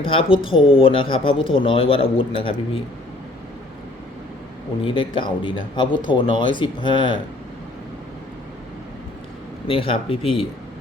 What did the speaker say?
พระพุทโธนะครับ พระพุทโธน้อยวัดอาวุธนะครับพี่ๆองค์นี้ได้เก่าดีนะ พระพุทโธน้อย15นี่ครับพี่ๆ